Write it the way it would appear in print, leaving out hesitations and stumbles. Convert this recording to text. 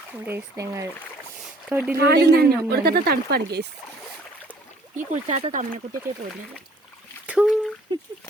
Guys, ഞങ്ങൾ തൊടിലൂടെ ഒടുക്കത്തെ തണുപ്പാണ് ഗേസ്. ഈ കുളിച്ചാത്ത തമിഴക്കുട്ടിയൊക്കെ പോരുന്നത്.